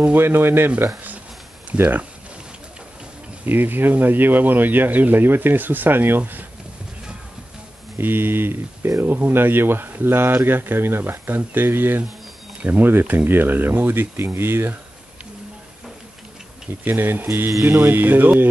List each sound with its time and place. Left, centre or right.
0.1 s speech: right
1.7 s speech: right
3.4 s speech: right
8.0 s speech: right
16.8 s speech: right
17.5 s speech: right
17.8 s speech: right